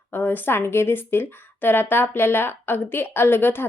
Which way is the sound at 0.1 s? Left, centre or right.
Left.